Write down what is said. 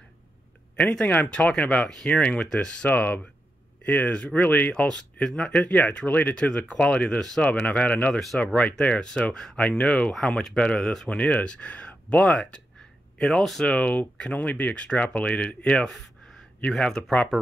Anything I'm talking about hearing with this sub is really also, is not, yeah, it's related to the quality of this sub, and I've had another sub right there, so I know how much better this one is. But it also can only be extrapolated if you have the proper